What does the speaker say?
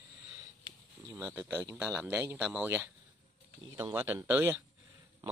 Nhưng mà từ từ chúng ta làm đế chúng ta moi ra. Trong quá trình tưới á.